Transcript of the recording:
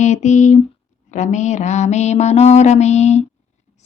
రమే రామే మనోరమే.